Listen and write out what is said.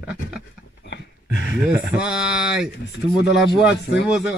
Yes, I. Tout le monde dans la boîte, c'est bon, c'est bon.